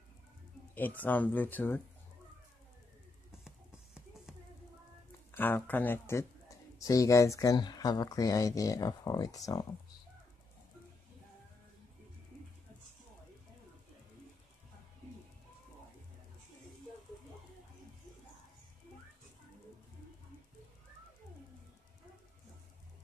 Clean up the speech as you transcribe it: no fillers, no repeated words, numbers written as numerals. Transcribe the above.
It's on Bluetooth. I'll connect it so you guys can have a clear idea of how it sounds.